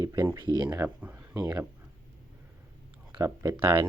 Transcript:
เป็นผีนะครับ นี่ครับ กลับไปตาย